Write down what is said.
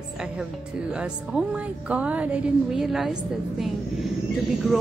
I have to ask, oh my god, I didn't realize that thing to be grown.